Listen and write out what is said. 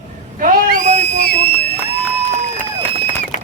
గాయమైపోతుంది.